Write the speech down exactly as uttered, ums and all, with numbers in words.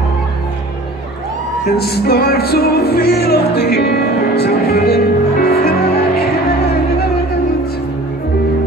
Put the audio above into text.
Es läuft so viel auf dieser Welt verkehrt.